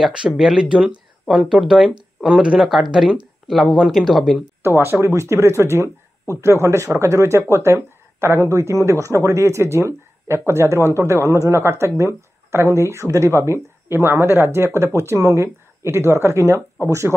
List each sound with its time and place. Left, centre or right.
0.2 s speech: centre
4.6 s speech: right